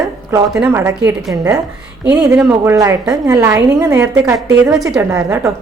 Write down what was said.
ക്ലോത്തിനെ മടക്കിയിട്ടിട്ടുണ്ട്. ഇനി ഇതിന് മുകളിലായിട്ട് ഞാൻ ലൈനിങ് നേരത്തെ കട്ട് ചെയ്ത് വെച്ചിട്ടുണ്ടായിരുന്നു കേട്ടോ.